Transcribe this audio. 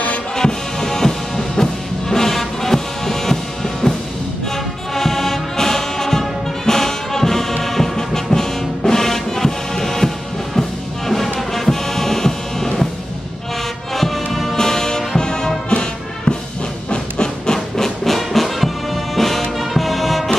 (no speech)